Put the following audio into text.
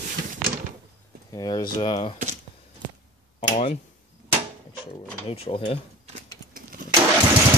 Here's on. Make sure we're neutral here.